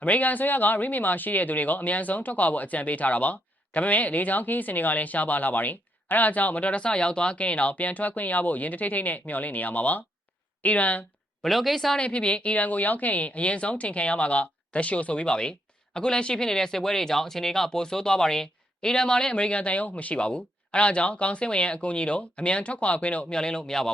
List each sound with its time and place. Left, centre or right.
0.0 s speech: left
11.4 s speech: centre
11.9 s speech: left